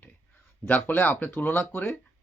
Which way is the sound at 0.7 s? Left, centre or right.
Left.